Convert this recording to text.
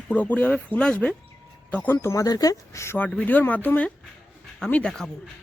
পুরোপুরিভাবে ফুল আসবে তখন তোমাদেরকে শর্ট ভিডিওর মাধ্যমে আমি দেখাবো।